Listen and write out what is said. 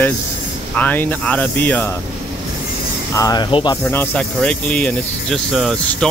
Is Ain Arabiyya. I hope I pronounced that correctly, and it's just a stone.